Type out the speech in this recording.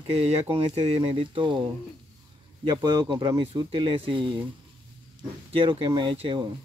Que ya con este dinerito ya puedo comprar mis útiles y quiero que me eche.